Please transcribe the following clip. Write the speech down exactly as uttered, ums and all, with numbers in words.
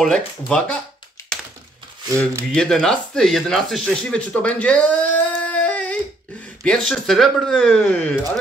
Olek, uwaga. Jedenasty, jedenasty szczęśliwy, czy to będzie? Pierwszy srebrny, ale